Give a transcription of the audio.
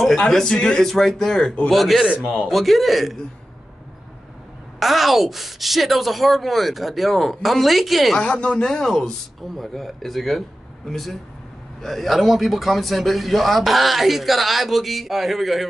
Oh, I don't see it. Yes, you do. It's right there. Oh, that is small. Well, get it. Well, get it. Ow! Shit, that was a hard one. God damn. I'm leaking. I have no nails. Oh my god. Is it good? Let me see. I don't want people commenting saying, but yo, eye boogie. He's got an eye boogie. All right, here we go. Here we